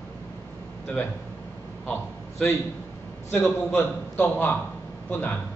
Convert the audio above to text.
对不对？好，所以这个部分动画不难。